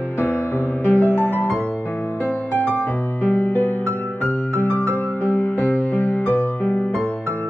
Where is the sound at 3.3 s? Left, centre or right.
Left.